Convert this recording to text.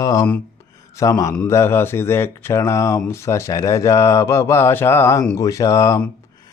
സമന്ദഹസിതേക്ഷണാം സശരജാപപാശാങ്കുശാം.